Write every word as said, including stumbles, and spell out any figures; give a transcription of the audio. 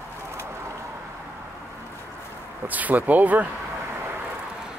Let's flip over.